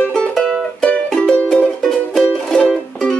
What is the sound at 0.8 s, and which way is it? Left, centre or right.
Music, centre.